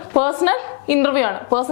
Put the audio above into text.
Personal interview ആണ്. Personal.